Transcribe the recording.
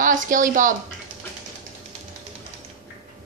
Ah, Skelly Bob.